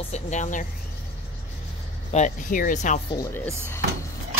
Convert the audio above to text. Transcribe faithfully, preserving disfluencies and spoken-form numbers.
Sitting down there. But here is how full it is.